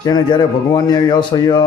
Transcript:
તેણે જ્યારે ભગવાનની આવી અસહ્ય